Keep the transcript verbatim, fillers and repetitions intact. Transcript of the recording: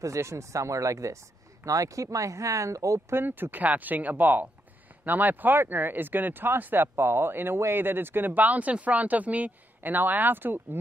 Position somewhere like this. Now I keep my hand open to catching a ball. Now my partner is gonna toss that ball in a way that it's gonna bounce in front of me, and now I have to